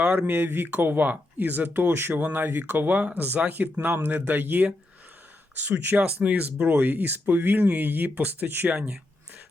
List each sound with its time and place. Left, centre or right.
0.0 s speech: right
0.3 s speech: right